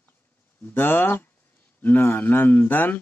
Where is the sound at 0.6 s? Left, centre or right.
Left.